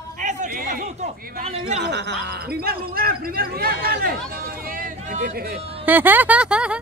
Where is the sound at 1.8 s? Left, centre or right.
Right.